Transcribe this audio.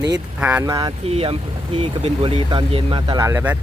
นี้ผ่านมาที่กบินบุรีตอนเย็นมาตลาดและแวะ